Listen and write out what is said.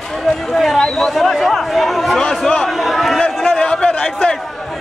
सोहा सोहा, कुणाल कुणाल यहाँ पे right side.